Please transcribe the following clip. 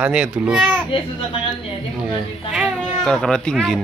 Tangannya itu loh. Dia susah tangannya, dia mau ngambil tangannya. Karena tinggi.